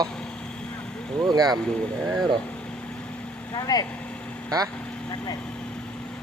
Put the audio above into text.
โอ้ งามอยู่แล้วเนาะ ครั้งแรก ฮะ ครั้งแรก